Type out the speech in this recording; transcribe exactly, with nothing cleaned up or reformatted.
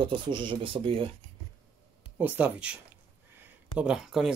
To służy, żeby sobie je ustawić. Dobra, koniec.